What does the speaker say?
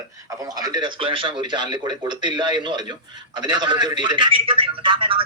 അപ്പം അതിന്റെ ഒരു എക്സ്പ്ലനേഷൻ ഒരു ചാനലിൽ കൂടെ കൊടുത്തില്ല എന്ന് പറഞ്ഞു. അതിനെ സംബന്ധിച്ചൊരു ഡീറ്റെയിൽ. കൊടുക്കാനിരിക്കുന്നേ ഉള്ളൂ. കാരണം എന്താണെന്ന്.